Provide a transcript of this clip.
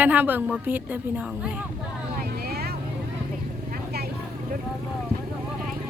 ถ้าเบิ่งบ่ผิดเด้อพี่น้องเลย